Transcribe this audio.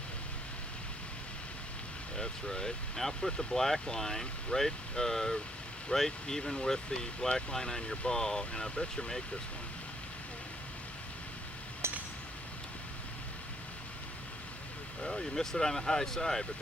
That's right. Now put the black line right even with the black line on your ball, and I bet you make this one. Well, you missed it on the high side, but